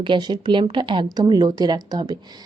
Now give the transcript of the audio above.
গ্যাসের ফ্লেমটা একদম লোতে রাখতে হবে।